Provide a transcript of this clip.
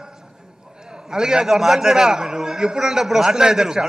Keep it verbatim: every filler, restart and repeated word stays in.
అలాగే వరదలు కూడా ఎప్పుడంటే అప్పుడు వస్తున్నాయి అధ్యక్ష.